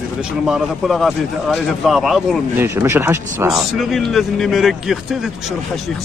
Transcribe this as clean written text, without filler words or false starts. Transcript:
Bac lmarrat akk ɣari 4 duru-nni. Nican, maca lḥaǧt teṣbeḥ. Ssneɣ illa tenni mara ggiɣ-t, ad tekcer lḥaǧt.